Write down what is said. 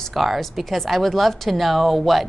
Scarves, because I would love to know what